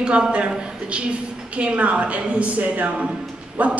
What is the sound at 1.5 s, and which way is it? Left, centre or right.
A woman's voice, right.